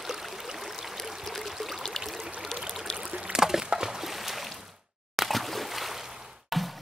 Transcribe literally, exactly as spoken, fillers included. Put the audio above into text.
(no speech)